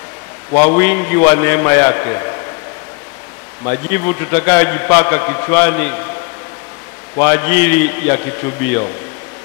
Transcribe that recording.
Kwa wingi wa neema yake. Majivu tutakayojipaka kichwani kwa ajili ya kitubio.